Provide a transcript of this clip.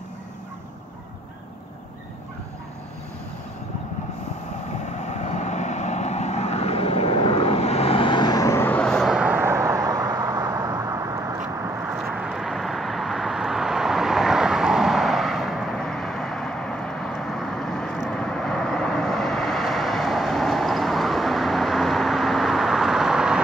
(no speech)